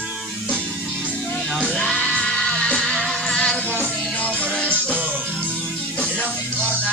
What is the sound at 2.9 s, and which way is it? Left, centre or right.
Music, centre.